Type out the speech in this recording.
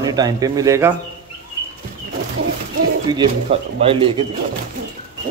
Time पे मिलेगा। ये बाहर लेके दिखा।